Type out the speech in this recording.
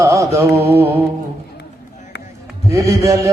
ಆದವು. ಬೇಲಿ ಮೇಲೆ.